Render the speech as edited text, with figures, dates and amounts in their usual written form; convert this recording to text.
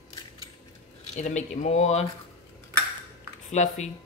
It'll make it more fluffy.